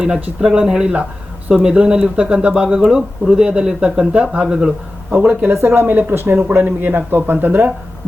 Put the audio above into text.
ನಾ ಚಿತ್ರಗಳನ್ನು ಹೇಳಿಲ್ಲ. ಸೊ ಮೆದುಳಿನಲ್ಲಿರ್ತಕ್ಕಂಥ ಭಾಗಗಳು, ಹೃದಯದಲ್ಲಿರ್ತಕ್ಕಂಥ ಭಾಗಗಳು, ಅವುಗಳ ಕೆಲಸಗಳ ಮೇಲೆ ಪ್ರಶ್ನೆಯೂ ಕೂಡ ನಿಮ್ಗೆ ಏನಾಗ್ತಾವಪ್ಪ ಅಂತಂದ್ರೆ.